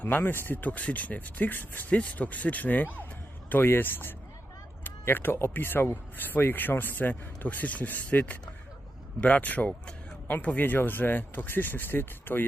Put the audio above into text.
Mamy wstyd toksyczny. Wstyd toksyczny to jest, jak to opisał w swojej książce Toksyczny wstyd Bradshaw. On powiedział, że toksyczny wstyd to